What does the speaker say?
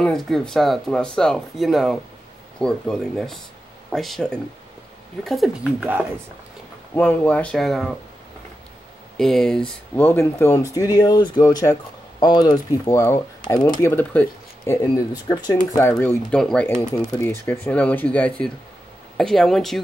I'm gonna give a shout out to myself, you know, for building this. I shouldn't. Because of you guys. One last shout out is Loganfilm Studios. Go check all those people out. I won't be able to put it in the description because I really don't write anything for the description. I want you guys to... Actually, I want you